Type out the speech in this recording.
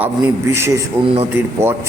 আপনি বিশেষ উন্নতির পথ।